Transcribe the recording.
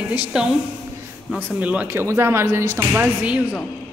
Ainda estão... Nossa, melou aqui. Alguns armários ainda estão vazios, ó.